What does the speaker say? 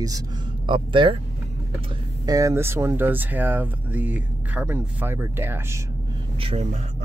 Up there. And this one does have the carbon fiber dash trim.